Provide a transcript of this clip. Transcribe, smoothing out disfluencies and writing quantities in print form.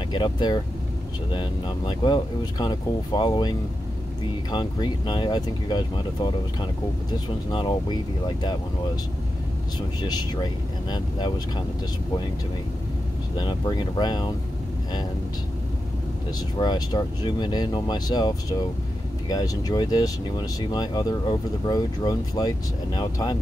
I get up there. So then I'm like, well, it was kind of cool following the concrete, and I think you guys might have thought it was kind of cool, but this one's not all wavy like that one was. This one's just straight, and that was kind of disappointing to me. So then I bring it around, and this is where I start zooming in on myself. So if you guys enjoyed this and you want to see my other over-the-road drone flights and now time